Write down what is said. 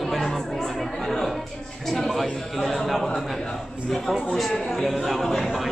Iba naman po ano, para kasi baka yung kilala na ako doon na hindi focus, kilala na ako doon baka.